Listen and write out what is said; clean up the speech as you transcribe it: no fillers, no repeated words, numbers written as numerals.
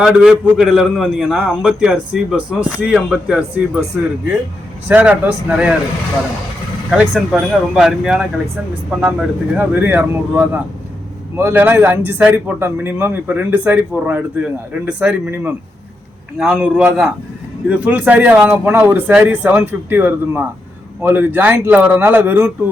வே பூக்கடையிலேருந்து வந்தீங்கன்னா 56C பஸ்ஸும் C56C பஸ்ஸும் இருக்குது. ஷேர் ஆட்டோஸ் நிறையா இருக்குது. பாருங்கள், கலெக்ஷன் பாருங்கள், ரொம்ப அருமையான கலெக்ஷன். மிஸ் பண்ணாமல் எடுத்துக்கோங்க. வெறும் 200 ரூபா தான். முதல்ல எல்லாம் இது 5 சாரி போட்டோம் மினிமம். இப்போ 2 சாரி போடுறோம், எடுத்துக்கோங்க. 2 சாரி மினிமம் 400 ரூவா தான். இது ஃபுல் சாரியாக வாங்க போனால் ஒரு சாரி 750 வருதுமா. உங்களுக்கு ஜாயிண்ட்டில் வரதுனால வெறும் டூ.